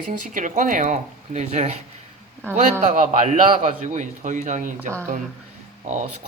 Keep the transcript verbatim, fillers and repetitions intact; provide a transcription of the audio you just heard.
생식기를 꺼내요. 근데 이제 아하. 꺼냈다가 말라가지고 이제 더 이상이 이제 아. 어떤 어, 수컷.